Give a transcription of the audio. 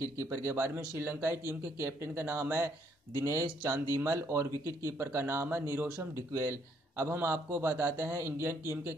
Keeper के बारे में श्रीलंकाई टीम के कैप्टन का नाम है दिनेश चांदीमल और विकेट कीपर का नाम है निरोशम डिक्वेल। अब हम आपको बताते हैं इंडियन टीम के।